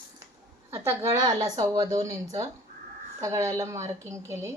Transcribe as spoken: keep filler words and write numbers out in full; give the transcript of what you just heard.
आता गळा आला सव्वा दोन इंच. त्या गळ्याला मार्किंग केली.